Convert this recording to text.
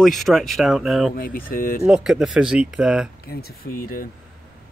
Fully stretched out now. Maybe third. Look at the physique there. Going to freedom.